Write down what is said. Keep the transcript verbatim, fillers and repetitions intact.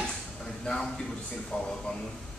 I mean, now people just need to follow up on them.